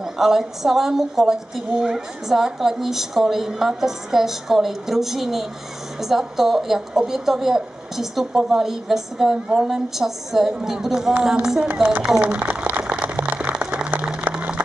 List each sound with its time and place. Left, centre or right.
0.0 s a woman's voice: centre
11.6 s a woman's voice: right
12.0 s a sound: centre